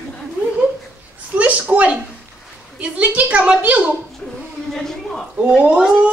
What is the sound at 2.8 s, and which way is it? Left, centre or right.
A woman's voice, right.